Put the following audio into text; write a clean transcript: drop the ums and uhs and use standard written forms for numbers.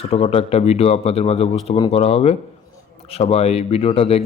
ছোটোখাটো একটা ভিডিও আপনাদের মাঝে উপস্থাপন করা হবে। সবাই ভিডিওটা দেখবেন।